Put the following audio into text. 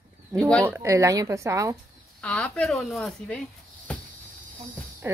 Igual. No, el año pasado. Ah, pero no así ve.